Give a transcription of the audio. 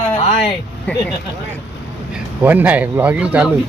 हाय. One नाही, blogging चालू.